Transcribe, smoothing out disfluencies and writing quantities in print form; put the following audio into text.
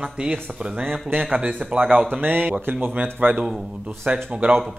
Na terça, por exemplo. Tem a cadência plagal também, aquele movimento que vai do sétimo grau para o